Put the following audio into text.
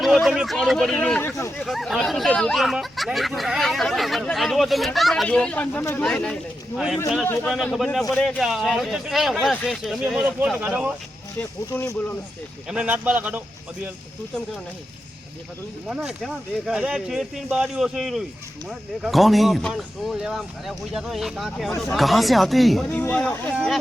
જુઓ તમે, પાડો પડી ગયું. આ શું છે ધોતિયામાં? આ જુઓ તમે, આ જુઓ. આ એમસાના છોકરાને ખબર ના પડે કે તમે અમારો ફોન કાઢો. તે ખોટું નહીં બોલવાનું છે. એમને નાતબાલા કાઢો અભી. તું ચમ કર્યો નહીં દેખાતું નહીં? મને ક્યાં દેખાય? અરે છેડથી બારી ઓછો રહી. મને દેખાય. कौन है ये लोग? પણ શું લેવા આમ ઘરે હુઈ જતો એક આંખે? कहां से आते हैं ये?